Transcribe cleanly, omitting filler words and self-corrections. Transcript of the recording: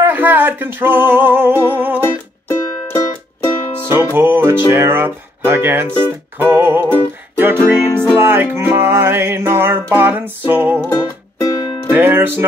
Had control. So pull a chair up against the coal. Your dreams, like mine, are bought and sold. There's no